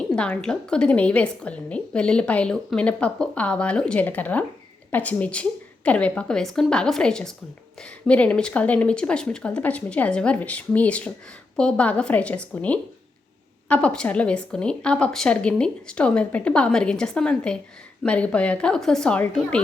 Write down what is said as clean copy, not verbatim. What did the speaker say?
దాంట్లో కొద్దిగా నెయ్యి వేసుకోవాలండి. వెల్లుల్లిపాయలు, మినపప్పు, ఆవాలు, జీలకర్ర, పచ్చిమిర్చి, కరివేపాకు వేసుకొని బాగా ఫ్రై చేసుకుంటాం. మీరు ఎండుమిర్చి కావాలంటే ఎండుమిర్చి, పచ్చిమిర్చి కావాలంటే పచ్చిమిర్చి, as your wish, మీ ఇష్టం. పోపు బాగా ఫ్రై చేసుకుని ఆ పప్పుచారులో వేసుకుని ఆ పప్పుచారు గిన్నె స్టవ్ మీద పెట్టి బాగా మరిగించేస్తాం అంతే. మరిగిపోయాక ఒకసారి సాల్ట్,